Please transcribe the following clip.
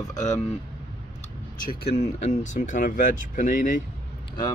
Chicken and some kind of veg panini.